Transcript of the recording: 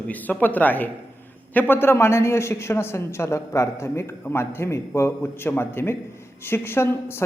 24चं पत्र आहे. हे पत्र माननीय शिक्षण संचालक, प्राथमिक, माध्यमिक व उच्च माध्यमिक शिक्षण.